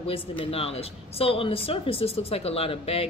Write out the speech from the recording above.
Wisdom and knowledge. So on the surface, this looks like a lot of bad.